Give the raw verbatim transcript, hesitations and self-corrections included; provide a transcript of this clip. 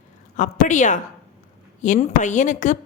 அப்படியா? என் பையனுக்கு.